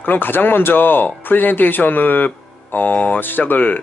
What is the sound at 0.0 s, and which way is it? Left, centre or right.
Speech, left.